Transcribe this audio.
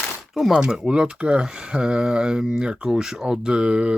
Tu mamy ulotkę jakąś od